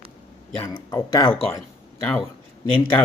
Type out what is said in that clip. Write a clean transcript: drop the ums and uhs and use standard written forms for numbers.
อย่างเอา 9 ก่อน 9 เน้น